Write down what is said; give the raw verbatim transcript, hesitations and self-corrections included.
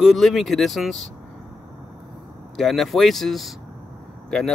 Good living conditions. Got enough wages. Got enough.